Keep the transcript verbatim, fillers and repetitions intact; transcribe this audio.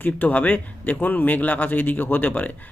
বিক্ষিপ্তভাবে দেখুন মেঘলা আকাশ এইদিকে হতে পারে।